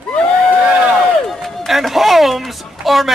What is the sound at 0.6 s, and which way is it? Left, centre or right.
Speech, right.